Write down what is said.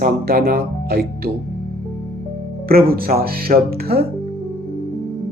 सांगताना ऐकतो. प्रभूचा शब्द.